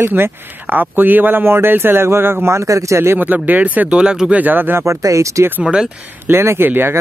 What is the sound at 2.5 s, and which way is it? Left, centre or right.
Speech, right.